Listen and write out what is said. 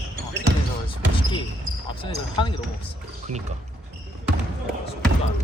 앞선에서 솔직히 앞선에서 하는 게 너무 없어. 그니까. 속도가 안.